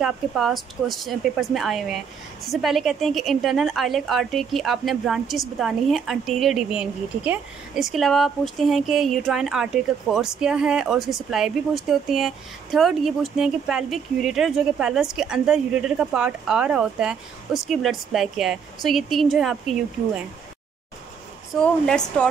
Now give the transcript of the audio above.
आपके पास question papers में आए हुए हैं। सबसे पहले कहते हैं कि internal iliac artery की आपने ब्रांचेस बतानी है अंटीरियर डिवीजन की, ठीक है। इसके अलावा पूछते हैं कि यूट्राइन आर्टरी का कोर्स क्या है और उसकी सप्लाई भी पूछते होती हैं। थर्ड ये पूछते हैं कि पेल्विक यूरेटर जो कि पेल्विस के अंदर यूरेटर का पार्ट आ रहा होता है उसकी ब्लड सप्लाई क्या है। सो ये तीन जो है आपकी UQ हैं। So let's start.